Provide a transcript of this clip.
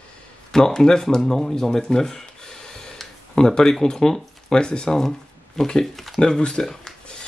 Non, 9 maintenant, ils en mettent 9. On n'a pas les controns. Ouais, c'est ça, hein. Ok, 9 boosters.